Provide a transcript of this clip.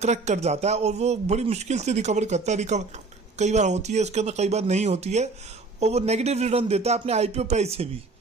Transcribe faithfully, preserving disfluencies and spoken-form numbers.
Crack कर जाता है और वो बड़ी मुश्किल से रिकवर करता है। रिकवर कई बार होती है उसके अंदर, कई बार नहीं होती है, और वो नेगेटिव रिटर्न देता है अपने I P O price से भी।